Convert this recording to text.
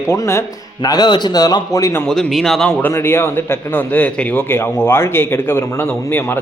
பொண்ணு நகை வச்சிருந்ததெல்லாம் போலின்னும் போது மீனா தான் உடனடியாக வந்து டக்குன்னு வந்து சரி ஓகே அவங்க வாழ்க்கையை கெடுக்க விரும்பலன்னா அந்த உண்மையை.